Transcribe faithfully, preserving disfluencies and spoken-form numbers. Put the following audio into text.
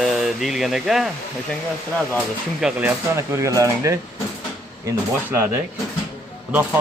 Deyilgan ekan. O'shanga сразу hozir шумка qilyapti, mana ko'rganlaringdek. Endi boshladik. Xudo.